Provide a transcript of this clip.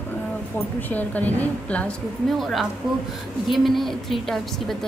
Photo share करेंगे class group में। और आपको ये मैंने 3 टाइप्स की बताई।